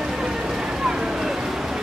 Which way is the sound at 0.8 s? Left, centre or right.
Centre.